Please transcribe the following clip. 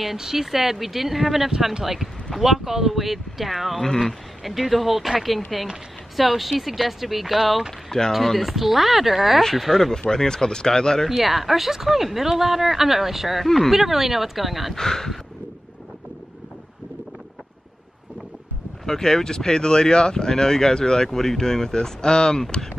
And she said we didn't have enough time to like walk all the way down and do the whole trekking thing. So she suggested we go down to this ladder. Which we've heard of before. I think it's called the Skyladder. Yeah, or she's calling it middle ladder. I'm not really sure. We don't really know what's going on. Okay, we just paid the lady off. I know you guys are like, what are you doing with this?